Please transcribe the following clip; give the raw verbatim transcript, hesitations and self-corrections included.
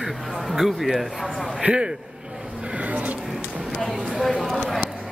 Goofy ass. Here.